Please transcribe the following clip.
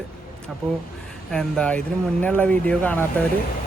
അപ്പോൾ എന്താ ഇതിന് മുന്നേ ഉള്ള വീഡിയോ കാണാത്തവർ